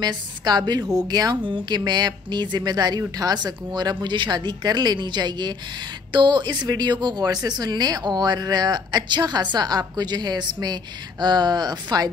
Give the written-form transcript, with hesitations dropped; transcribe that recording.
मैं इस काबिल हो गया हूँ कि मैं अपनी ज़िम्मेदारी उठा सकूँ और अब मुझे शादी कर लेनी चाहिए, तो इस वीडियो को गौर से सुन लें और अच्छा खासा आपको जो है इसमें फ़ायदा।